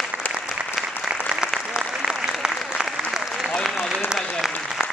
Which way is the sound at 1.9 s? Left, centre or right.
Centre.